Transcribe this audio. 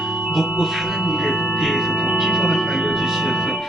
먹고 사는 일에 대해서도 기도하게 하여 주시어서.